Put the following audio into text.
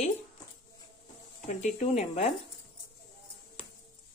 22 number.